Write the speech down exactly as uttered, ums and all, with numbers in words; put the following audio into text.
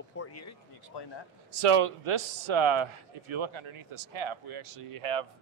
Port here, can you explain that? So this, uh, if you look underneath this cap, we actually have